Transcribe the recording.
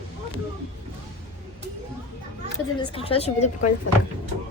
Потім скріншот, що буде прикольна фотка.